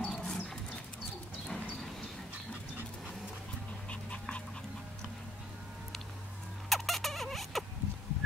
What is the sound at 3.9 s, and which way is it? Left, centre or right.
Dog, left.